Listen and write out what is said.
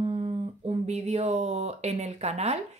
un vídeo en el canal.